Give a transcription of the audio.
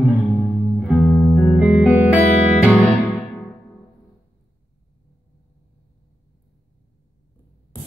(no speech)